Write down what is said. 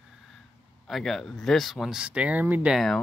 I got this one staring me down.